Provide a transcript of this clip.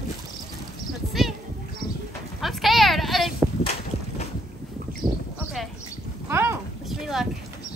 Let's see. I'm scared. Okay. Oh. Wish me luck.